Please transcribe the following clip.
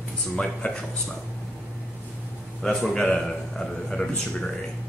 Some light petrol smell. So that's what we got out of distributor A.